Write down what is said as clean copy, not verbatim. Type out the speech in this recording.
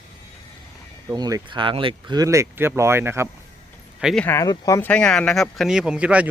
ตรงเหล็กค้างเหล็กพื้นเหล็กเรียบร้อยนะครับ ใครที่หารถพร้อมใช้งานนะครับคันนี้ผมคิดว่าอยู่